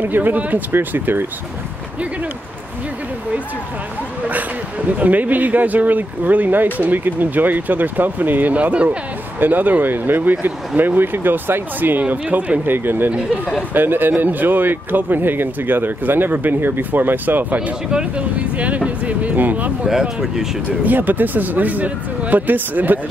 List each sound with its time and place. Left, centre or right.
0.0 s speech: right
4.2 s speech: right
17.9 s speech: right
19.9 s speech: centre
20.8 s speech: right